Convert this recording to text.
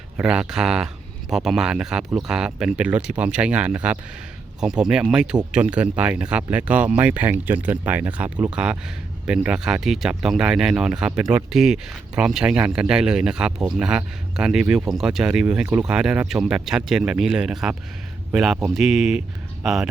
ราคาพอประมาณนะครับคุณลูกค้าเป็นรถที่พร้อมใช้งานนะครับ ของผมเนี่ยไม่ถูกจนเกินไปนะครับ และก็ไม่แพงจนเกินไปนะครับคุณลูกค้าเป็นราคาที่จับต้องได้แน่นอนนะครับ เป็นรถที่พร้อมใช้งานกันได้เลยนะครับผมนะฮะการรีวิวผมก็จะรีวิวให้คุณลูกค้าได้รับชมแบบชัดเจนแบบนี้เลยนะครับ เวลาผมที่